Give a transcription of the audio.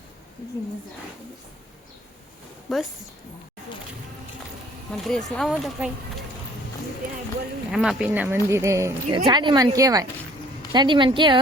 કેટલી મજા આવે. બસ. ડ્રેસ લાવો તો કઈ. રામાપીરના મંદિરે જાડીમાન કહેવાય, જાડીમાન કહેવાય.